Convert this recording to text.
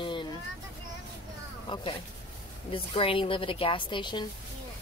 Okay. Does Granny live at a gas station? Yeah.